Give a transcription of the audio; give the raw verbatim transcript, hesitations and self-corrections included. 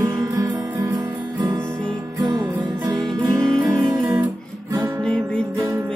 किसी को ऐसे ही अपने भी दिल में।